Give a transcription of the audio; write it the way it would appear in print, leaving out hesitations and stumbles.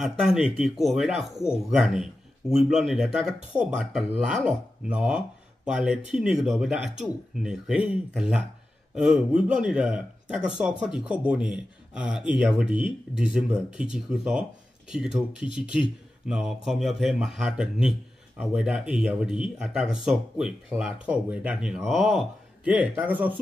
အတၢ်န့ၣ်က့ၤကိးဝဲဒၣ်ဃိးဂၤန့ၣ် ဝံၤဘျီန့ၣ်ဒီး တၢ်ကထီၣ်ဘးတလါလီၤ. ပှၤလဲၤထံၣ်န့ၢ်ကဒီးဝဲဒၣ်အကၠိၣ်န့ၣ်ဃဲကလး ဝံၤဘျီန့ၣ်ဒီး တၢ်ကစီၣ်ခီၣ်ထံးခီၣ်ဘိန့ၣ် ဧရာဝတီ December 26 သီ 2022 ခီပညီဖဲမဟါတနံၤ အဝဲဒၣ် ဧရာဝတီ အတၢ်ကစီၣ်ကွဲးဖျါထီၣ်ဝဲဒၣ်န့ၣ်လီၤ. ကဲ တၢ်ကစီၣ်ဆူ